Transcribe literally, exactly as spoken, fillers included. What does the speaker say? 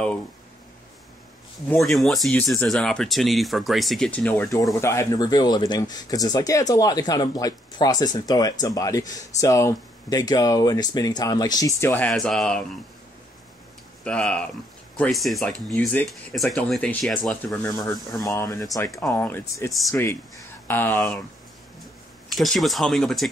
Morgan wants to use this as an opportunity for Grace to get to know her daughter without having to reveal everything, because it's like, yeah, it's a lot to kind of like process and throw at somebody. So they go and they're spending time. Like, she still has um, um, Grace's like music. It's like the only thing she has left to remember her, her mom, and it's like, oh, it's it's sweet. Um, because she was humming a particular